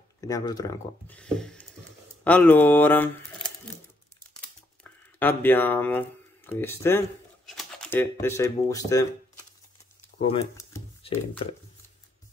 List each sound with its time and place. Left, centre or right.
0.2 s speech: centre
5.2 s speech: centre
10.3 s speech: centre